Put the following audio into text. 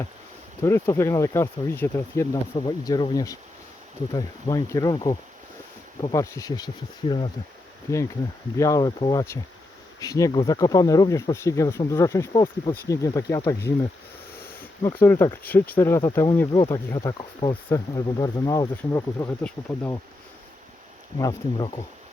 Turystów jak na lekarstwo. Widzicie, teraz jedna osoba idzie również tutaj w moim kierunku. Popatrzcie się jeszcze przez chwilę na te piękne, białe połacie śniegu. Zakopane również pod śniegiem, zresztą duża część Polski pod śniegiem, taki atak zimy. No, który tak 3-4 lata temu nie było takich ataków w Polsce, albo bardzo mało. W zeszłym roku trochę też popadało, a w tym roku.